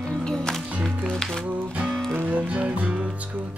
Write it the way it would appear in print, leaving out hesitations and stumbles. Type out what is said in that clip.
Unshakable, let my roots go.